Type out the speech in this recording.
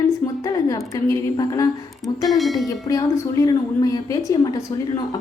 Muthazhagu upcoming review பார்க்கலாம். முத்தழகுகிட்ட எப்படியாவது சொல்லிடணும் உண்மையை, பேச்சியம்மாட்ட சொல்லிடணும்.